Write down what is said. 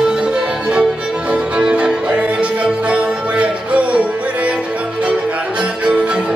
Where'd you come from? Where'd you go? Where did you come from, Cotton Eye Joe?